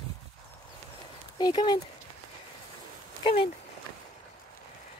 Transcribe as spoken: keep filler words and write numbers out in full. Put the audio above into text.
Hey, come in. Come in.